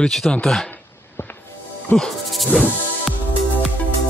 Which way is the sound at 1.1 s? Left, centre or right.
Left.